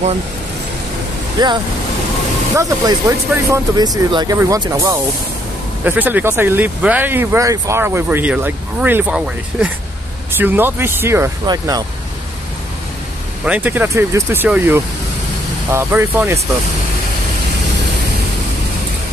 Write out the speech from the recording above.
One. Yeah, that's the place where it's very fun to visit, like every once in a while. Especially because I live very, very far away from here, like really far away. Should not be here right now. But I'm taking a trip just to show you very funny stuff.